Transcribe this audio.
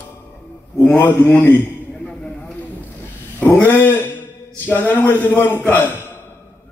Umwa wa Dumuni. Apvo nge, tsikandza nimweleze pvanu kaya.